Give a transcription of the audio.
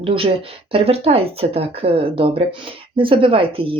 Дуже перевертається так добре. Не забивайте їх.